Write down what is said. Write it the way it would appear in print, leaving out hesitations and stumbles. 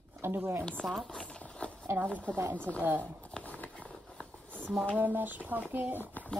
Underwear and socks. And I'll just put that into the smaller mesh pocket.